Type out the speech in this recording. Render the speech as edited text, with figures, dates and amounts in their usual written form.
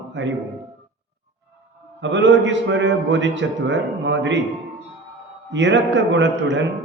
அறிவோம். அவலோகீஸ்வர போதிசத்துவர் மாதிரி இரக்க குணத்துடன்.